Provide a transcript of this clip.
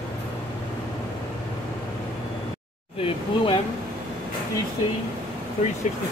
The Bluem DC 360.